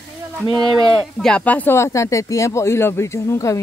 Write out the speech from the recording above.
Mire, ve, ya pasó bastante tiempo y los bichos nunca vinieron.